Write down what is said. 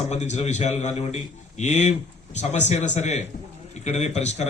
సంబంధించిన విషయాలు కానివ్వండి, ఏ సమస్య అయినా సరే ఇక్కడనే పరిష్కారం.